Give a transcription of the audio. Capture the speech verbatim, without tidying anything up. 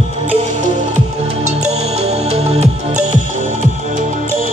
(no speech)